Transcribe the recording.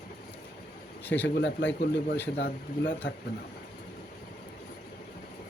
সেগুলো অ্যাপ্লাই করলে পরে সে দাঁতগুলো থাকবে না।